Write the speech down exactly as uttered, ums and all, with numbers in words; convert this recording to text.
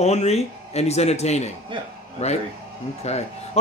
Ornery and he's entertaining. Yeah, I right? agree. Okay.